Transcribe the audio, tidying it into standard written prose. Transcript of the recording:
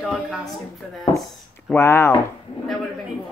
Dog costume for this. Wow. That would have been cool.